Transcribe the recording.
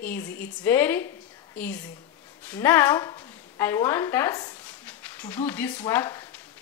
Easy. It's very easy. Now, I want us to do this work.